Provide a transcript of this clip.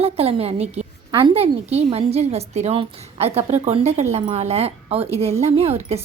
வியாழக்கிழமை அன்னைக்கு, அந்த அன்னைக்கு மஞ்சள் வஸ்திரம், அதுக்கப்புறம் கொண்டக்கடலை மாலை, இது எல்லாமே அவருக்கு.